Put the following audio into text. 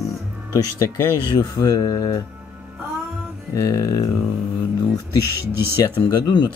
Точно такая же в 2010 году, но